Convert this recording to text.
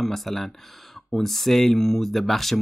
مثلا اون sale بخش.